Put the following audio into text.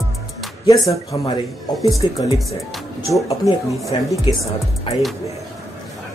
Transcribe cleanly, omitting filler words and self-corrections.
यह सब हमारे ऑफिस के कलीग्स हैं जो अपनी अपनी फैमिली के साथ आए हुए हैं।